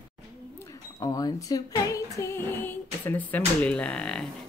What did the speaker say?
On to painting. It's an assembly line.